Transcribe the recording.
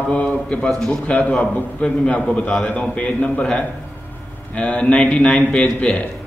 आपके पास बुक है तो आप बुक पे भी मैं आपको बता देता हूँ, पेज नंबर है 99 पेज पे है।